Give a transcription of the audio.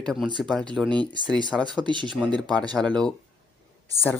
మున్సిపాలిటీలోని శ్రీ సరస్వతి శిశు మందిర్ పాఠశాలలో.